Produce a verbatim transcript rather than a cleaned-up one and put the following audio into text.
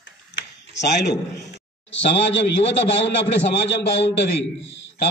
సాయిలు. సమాజం యువత బాగున్నప్పుడే సమాజం బాగుంటుంది.